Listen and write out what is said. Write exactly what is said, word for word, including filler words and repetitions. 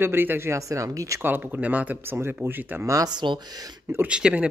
Dobrý, takže já si dám gíčko, ale pokud nemáte, samozřejmě použijte máslo. Určitě bych